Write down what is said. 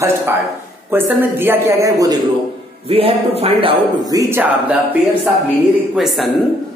First part question में दिया क्या गया है वो देख लो। We have to find out which of the pairs of linear equation।